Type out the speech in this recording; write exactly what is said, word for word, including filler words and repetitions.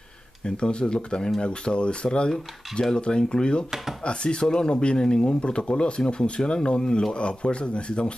Entonces, lo que también me ha gustado de este radio, ya lo trae incluido. Así solo no viene ningún protocolo, así no funciona, no lo, a fuerzas necesitamos.